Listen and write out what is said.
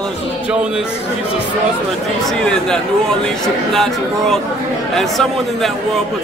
Jonas, he's a sorcerer in DC in that New Orleans supernatural world, and someone in that world put